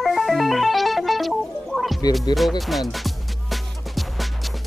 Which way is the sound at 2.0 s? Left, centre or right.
Left.